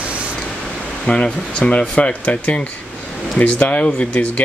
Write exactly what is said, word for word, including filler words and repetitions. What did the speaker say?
As a matter of fact, I think this diode with this